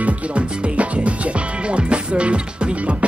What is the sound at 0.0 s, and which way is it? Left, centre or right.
Music, right.